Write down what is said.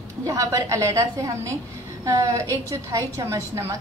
यहाँ पर अलहदा से हमने 1/4 चम्मच नमक।